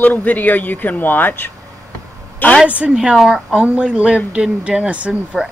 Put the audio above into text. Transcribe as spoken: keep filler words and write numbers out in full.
Little video you can watch. Eisenhower only lived in Denison for